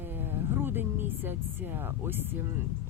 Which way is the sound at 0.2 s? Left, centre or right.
Right.